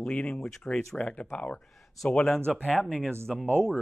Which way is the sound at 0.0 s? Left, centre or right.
Left.